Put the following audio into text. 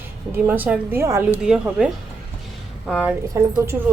GiMA শাক দিয়ে আলু দিয়ে হবে। আর এখানে প্রচুর।